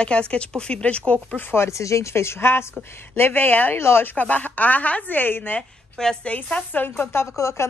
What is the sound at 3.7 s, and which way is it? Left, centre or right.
Speech, left.